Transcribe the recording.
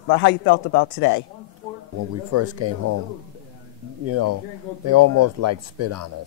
About how you felt about today. When we first came home, they almost like spit on us.